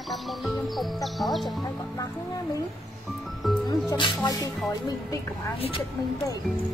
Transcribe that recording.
តែមុននេះខ្ញុំហូបទឹកហ៎ចឹងហើយក៏ដាស់ណាមីងចឹងថយពីក្រោយមីងតិចកុំឲ្យមីងចិត្តមីងពេក។